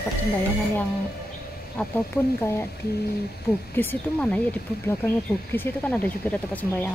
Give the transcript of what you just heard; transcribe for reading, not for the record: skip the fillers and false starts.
Tempat sembahyangan yang ataupun kayak di Bugis itu mana ya, di belakangnya Bugis itu kan ada juga ada tempat sembahyang.